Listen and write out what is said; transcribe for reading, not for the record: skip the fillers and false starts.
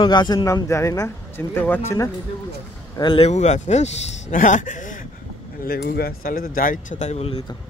গাছের নাম জানি না, চিনতে পারছি না। লেবু গাছ, লেবু গাছ, তাহলে তো যা ইচ্ছা তাই বলে দিতাম।